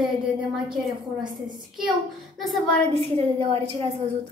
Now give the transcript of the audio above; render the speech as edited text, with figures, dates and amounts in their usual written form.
De demachiere folosesc eu. Nu o să vă arăt dischetele deoarece le-ați văzut.